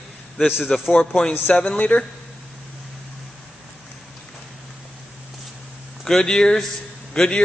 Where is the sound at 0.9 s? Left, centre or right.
Centre.